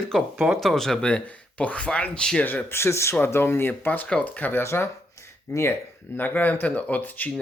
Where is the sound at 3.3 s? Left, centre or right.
Left.